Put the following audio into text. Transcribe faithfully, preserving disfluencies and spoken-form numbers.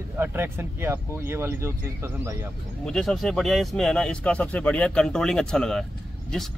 Attraction की आपको ये वाली जो चीज़ पसंद आई आपको? मुझे सबसे बढ़िया इसमें है ना, इसका सबसे बढ़िया कंट्रोलिंग अच्छा लगा है। जिस।